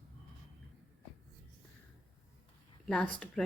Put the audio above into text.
Last.